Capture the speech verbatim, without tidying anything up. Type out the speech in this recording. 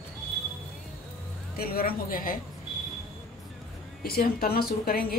तेल गरम हो गया है, इसे हम तलना शुरू करेंगे।